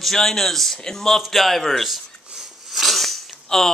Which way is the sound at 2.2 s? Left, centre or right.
Centre.